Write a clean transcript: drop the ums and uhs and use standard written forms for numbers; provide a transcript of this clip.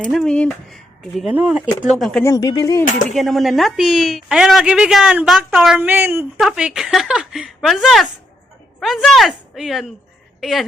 Namin. Kaibigan, no, itlog ang kanyang bibilhin. Bibigyan na muna natin. Ayan mga kaibigan, back to our main topic. Frances! Frances! Ayan. Ayan.